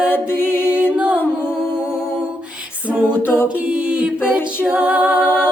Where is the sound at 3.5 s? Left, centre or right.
Right.